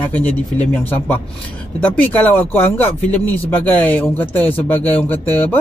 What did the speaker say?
Akan jadi filem yang sampah. Tetapi kalau aku anggap filem ni sebagai orang kata apa?